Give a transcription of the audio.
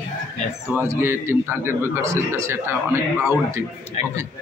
তো আজকে team target ব্রেকার্সের কাছে একটা অনেক প্রাউড ডে, ওকে।